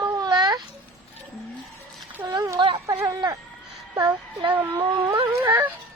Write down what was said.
Munga. Nang wala pa na namumunga.